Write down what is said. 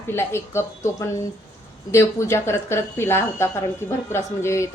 पिला एक कप, तो पण देवपूजा करत करत पिला होता, कारण की भरपूर असं म्हणजे.